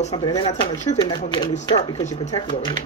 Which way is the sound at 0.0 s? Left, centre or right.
Centre.